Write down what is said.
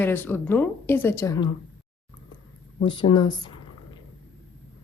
Через одну і затягну. Ось у нас.